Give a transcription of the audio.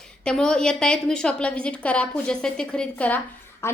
त्यामुळं येताय तुम्ही शॉपला व्हिजिट करा, पूजा साहित्य खरेदी करा. आणि.